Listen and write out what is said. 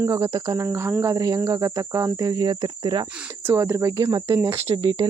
ಹೆಂಗಾಗತ್ತಕ್ಕ, ನಂಗೆ ಹಾಗಾದ್ರೆ ಹೆಂಗಾಗತ್ತಕ್ಕ ಅಂತೇಳಿ ಹೇಳ್ತಿರ್ತೀರ. ಸೊ ಅದ್ರ ಬಗ್ಗೆ ಮತ್ತೆ ನೆಕ್ಸ್ಟ್ ಡೀಟೇಲ್.